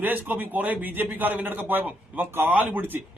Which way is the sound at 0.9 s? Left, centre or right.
Right.